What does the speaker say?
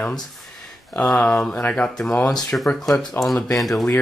And I got them all in stripper clips on the bandolier.